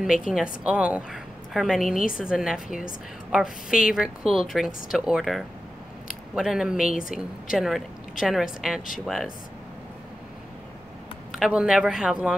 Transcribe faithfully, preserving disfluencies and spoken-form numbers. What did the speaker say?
Making us all, her many nieces and nephews, our favorite cool drinks to order. What an amazing, generous, generous aunt she was. I will never have long.